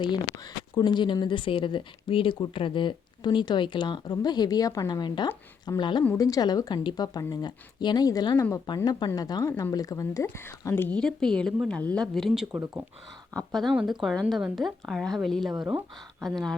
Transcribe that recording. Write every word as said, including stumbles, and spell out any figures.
செய்யணும். குனிஞ்சு நிமிர்ந்து செய்கிறது, வீடு கூட்டுறது, துணி துவைக்கலாம். ரொம்ப ஹெவியாக பண்ண வேண்டாம். நம்மளால் முடிஞ்ச அளவு கண்டிப்பாக பண்ணுங்கள். ஏன்னா இதெல்லாம் நம்ம பண்ண பண்ண தான் நம்மளுக்கு வந்து அந்த இடுப்பு எலும்பு நல்லா விரிஞ்சு கொடுக்கும். அப்போ தான் வந்து குழந்த வந்து அழகாக வெளியில் வரும். அதனால்.